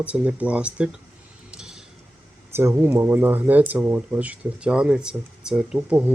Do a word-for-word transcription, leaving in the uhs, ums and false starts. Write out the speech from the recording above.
Це не пластик. Це гума, вона гнеться, от, бачите, тянеться. Це тупо гума.